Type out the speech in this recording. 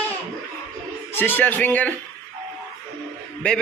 Sister finger. Baby.